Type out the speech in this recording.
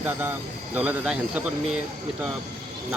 दादा, दौलतदादा ह्यांचं पण मी इथं.